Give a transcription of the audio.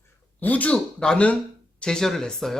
우주라는 제시어를 냈어요.